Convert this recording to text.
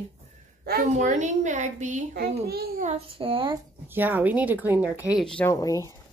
Good morning, Magby. Magby's upstairs. Yeah, we need to clean their cage, don't we?